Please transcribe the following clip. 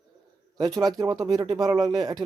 তাই ছিল আজকের মতো। ভিডিওটি ভালো লাগলে একটি